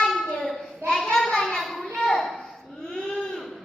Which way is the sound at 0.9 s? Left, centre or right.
Centre.